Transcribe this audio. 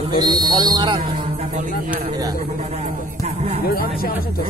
Oli Ungaran, Mas. Oli Ungaran. Iya. Ya ono sing.